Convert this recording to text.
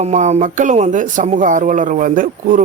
மக்களும் வந்து சமூக ஆர்வலர் வந்து.